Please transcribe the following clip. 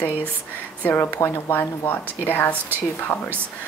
Is 0.1 watt. It has two powers.